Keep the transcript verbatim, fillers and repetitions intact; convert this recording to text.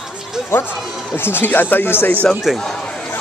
What? I thought you say something.